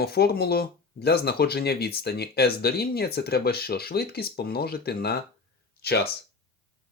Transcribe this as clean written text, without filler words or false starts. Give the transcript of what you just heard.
Формулу для знаходження відстані. S дорівнює, це треба що? Швидкість помножити на час.